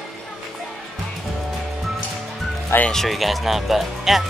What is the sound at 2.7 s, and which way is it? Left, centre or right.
Speech, left.